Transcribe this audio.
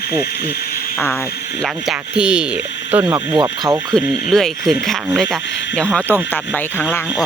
ปลูก หลังจากที่ต้นหมากบวบเขาขึ้นเลื่อยขึ้นข้างเลยจ้ะเดี๋ยวเราต้องตัดใบข้างล่างออก